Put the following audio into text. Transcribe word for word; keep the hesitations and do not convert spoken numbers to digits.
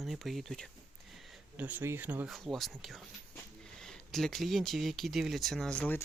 Вони поїдуть до своїх нових власників. Для клієнтів, які дивляться нас з Литви.